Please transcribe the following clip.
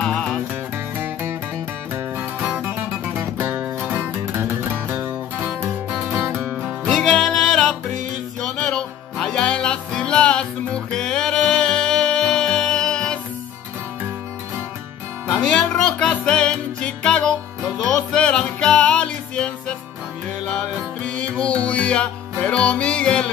Miguel era prisionero allá en las Islas Mujeres. Daniel Rojas en Chicago, los dos eran jaliscienses. Daniel la distribuía, pero Miguel